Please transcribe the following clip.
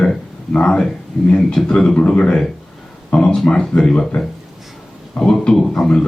ನಾಳೆ ಇನ್ನೇನು ಚಿತ್ರದ ಬಿಡುಗಡೆ ಅನೌನ್ಸ್ ಮಾಡ್ತಿದ್ದಾರೆ ಇವತ್ತೇ. ಅವತ್ತು ತಮ್ಮೆಲ್ಲರ.